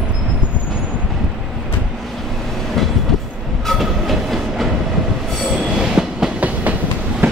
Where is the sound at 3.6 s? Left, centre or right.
Centre.